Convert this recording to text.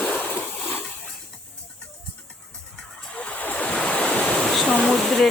সমুদ্রের।